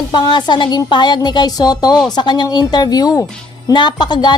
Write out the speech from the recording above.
Pa nga sa naging pahayag ni Kai Sotto sa kanyang interview, napakagaan.